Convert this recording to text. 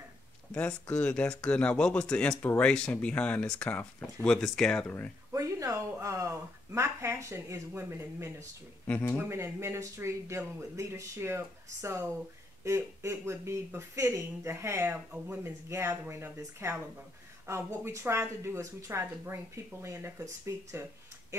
That's good. That's good. Now, what was the inspiration behind this conference, with this gathering? Well, you know, my passion is women in ministry. Women in ministry, dealing with leadership. So it would be befitting to have a women's gathering of this caliber. What we tried to do is we tried to bring people in that could speak to